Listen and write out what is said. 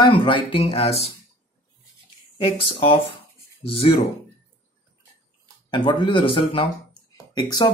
I am writing as x of 0, and what will be the result now? X of